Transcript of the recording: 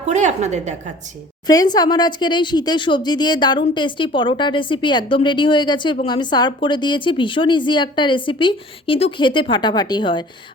করে আপনাদের দেখাচ্ছি। ফ্রেন্ডস, আমার আজকের এই শীতের সবজি দিয়ে দারুণ টেস্টি পরোটার রেসিপি একদম রেডি হয়ে গেছে এবং আমি সার্ভ করে দিয়েছি। ভীষণ ইজি একটা রেসিপি, কিন্তু খেতে ফাটাফাটি হয়।